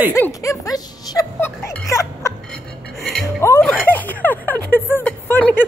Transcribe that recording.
Doesn't give a shit. Oh my god. Oh my god. This is the funniest.